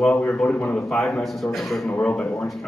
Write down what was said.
Well, we were voted one of the 5 nicest orchestras in the world by Orange County.